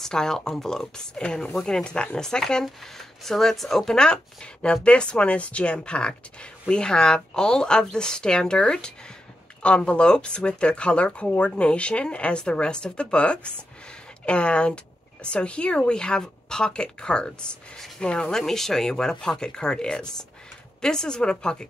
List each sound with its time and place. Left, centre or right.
0.0 s speech: centre
17.7 s speech: centre
18.0 s speech: left
18.3 s speech: centre